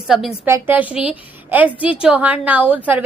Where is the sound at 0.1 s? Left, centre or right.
Centre.